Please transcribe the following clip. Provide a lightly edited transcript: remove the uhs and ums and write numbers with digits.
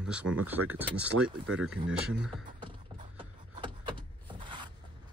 This one looks like it's in slightly better condition.